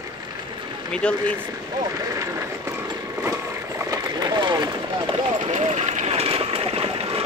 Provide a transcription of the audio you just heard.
Middle East. Oh, wow, you got up, man.